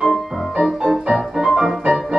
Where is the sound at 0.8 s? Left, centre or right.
Centre.